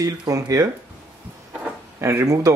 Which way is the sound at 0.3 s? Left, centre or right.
Right.